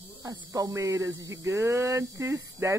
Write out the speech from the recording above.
As palmeiras gigantes.